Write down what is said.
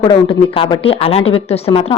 కూడా ఉంటుంది. కాబట్టి అలాంటి వ్యక్తి వస్తే మాత్రం.